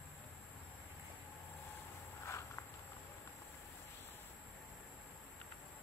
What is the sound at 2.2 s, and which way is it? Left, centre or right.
Walk, left.